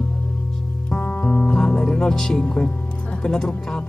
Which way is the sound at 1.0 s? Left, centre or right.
Left.